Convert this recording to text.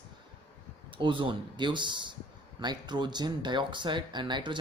Ozone gives nitrogen dioxide, and nitrogen